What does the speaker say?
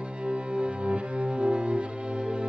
(no speech)